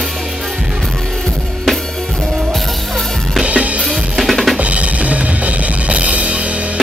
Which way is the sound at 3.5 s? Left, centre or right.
Right.